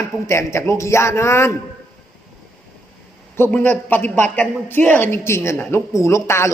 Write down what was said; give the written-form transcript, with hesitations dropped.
ปรุงแต่งจากโลกิยะนั้น พวกมึงปฏิบัติกันมึงเชื่อกันจริงๆนั่นน่ะหลวงปู่หลวงตา